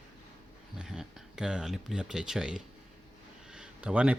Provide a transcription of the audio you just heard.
นะฮะก็เรียบๆเฉยๆ แต่ว่าใน